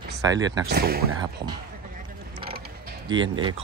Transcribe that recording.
สายเลือดนักสู้นะครับผม DNA.